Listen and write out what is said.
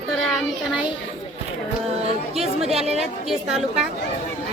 तर आम्ही का नाही केजमध्ये आलेले आहेत, केज तालुका.